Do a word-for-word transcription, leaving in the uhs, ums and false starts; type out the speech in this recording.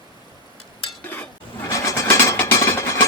(no speech)